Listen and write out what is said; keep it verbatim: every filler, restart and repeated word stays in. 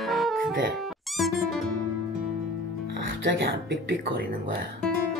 근데 갑자기 안 삑삑거리는 거야.